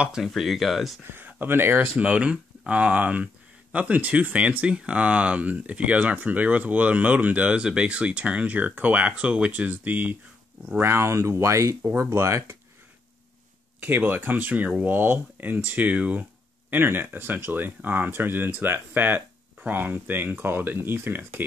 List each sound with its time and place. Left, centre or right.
0.0 s speech: centre
1.0 s speech: right
2.0 s speech: centre
10.8 s speech: right
13.7 s speech: right